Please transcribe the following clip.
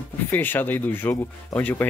Fechado aí do jogo, onde eu